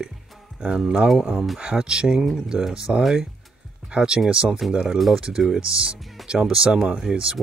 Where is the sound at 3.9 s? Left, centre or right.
Right.